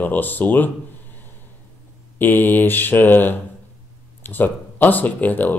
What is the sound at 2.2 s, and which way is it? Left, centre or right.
Speech, left.